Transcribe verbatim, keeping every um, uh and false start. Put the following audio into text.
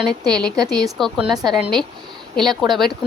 తేలిగ్గా తీసుకోకుండా సరే అండి, ఇలా కూడబెట్టుకున్న.